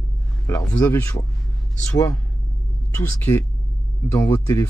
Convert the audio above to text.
Alors vous avez le choix. Soit tout ce qui est dans votre téléphone.